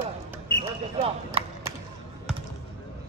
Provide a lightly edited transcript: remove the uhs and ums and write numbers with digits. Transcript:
בבקשה.